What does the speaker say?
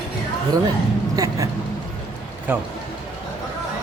Veramente. Ciao.